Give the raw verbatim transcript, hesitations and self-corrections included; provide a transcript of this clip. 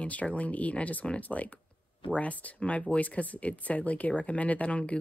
And struggling to eat, and I just wanted to like rest my voice because it said like it recommended that on Google.